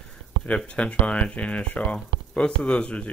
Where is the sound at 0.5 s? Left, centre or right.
Left.